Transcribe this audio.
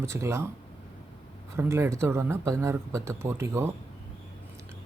வச்சுக்கலாம். ஃப்ரண்டில் எடுத்த உடனே 16க்கு 10 போர்ட்டிகோ.